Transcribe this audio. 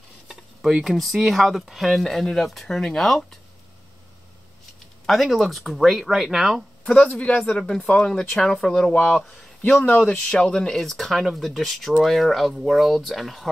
But you can see how the pen ended up turning out. I think it looks great right now. For those of you guys that have been following the channel for a little while, you'll know that Sheldon is kind of the destroyer of worlds and